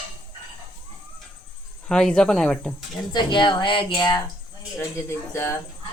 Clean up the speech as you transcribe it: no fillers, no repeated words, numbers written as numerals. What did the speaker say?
हा हिचा पण आहे वाटतं. यांचा घ्या, वया घ्या रंजताईचा.